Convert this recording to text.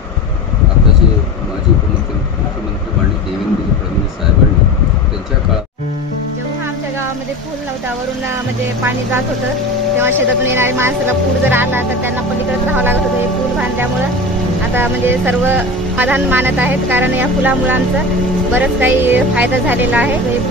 आताचे माजी उपमुख्यमंत्री माननीय देवेंद्रजी फडणवीस साहेबांनी त्यांच्या काळात जेव्हा आमच्या गावामध्ये पूल नव्हता, वरून म्हणजे पाणी जात होतं, तेव्हा शेतातून येणाऱ्या माणसाला पूर जर आला तर त्यांना पलीकडेच राहावं लागत होतं. हे पूल बांधल्यामुळं आता म्हणजे सर्व समाधान मानत आहेत, कारण या पुलामुळे आमचा बरंच काही फायदा झालेला आहे. हे.